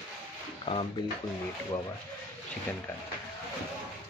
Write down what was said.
काम बिल्कुल नीट हुआ हुआ है चिकनकारी।